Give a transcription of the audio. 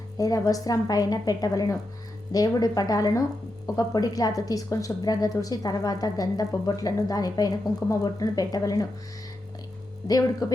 లేదా వస్త్రం పైన పెట్టవలెను. దేవుడి పటాలను ఒక పొడి క్లాత్ తీసుకొని శుభ్రంగా తుడిచి తర్వాత గంధపు బొట్లను దానిపైన కుంకుమ బొట్టును పెట్టవలెను. దేవుడికి.